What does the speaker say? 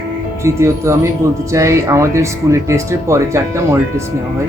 তৃতীয়ত আমি বলতে চাই, আমাদের স্কুলে টেস্টের পরে 4টা মডেল টেস্ট নেওয়া হয়।